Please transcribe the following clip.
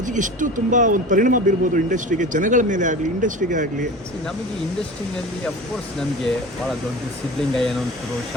ಎಷ್ಟು ತುಂಬ ಒಂದು ಪರಿಣಾಮ ಬೀರ್ಬೋದು ಇಂಡಸ್ಟ್ರಿಗೆ, ಜನಗಳ ಮೇಲೆ ಆಗಲಿ, ಇಂಡಸ್ಟ್ರಿಗೆ ಆಗಲಿ? ನಮಗೆ ಇಂಡಸ್ಟ್ರಿನಲ್ಲಿ ಅಫ್ಕೋರ್ಸ್ ನಮಗೆ ಭಾಳ ದೊಡ್ಡ ಸಿದ್ಲಿಂಗಯ್ಯನಂತರು.